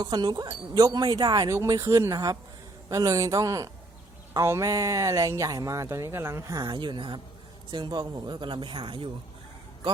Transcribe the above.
คันนู้นก็ยกไม่ได้ยกไม่ขึ้นนะครับ ก็เลยต้อง เอาแม่แรงใหญ่มาตอนนี้กำลังหาอยู่นะครับ ซึ่งพ่อของผมก็กำลังไปหาอยู่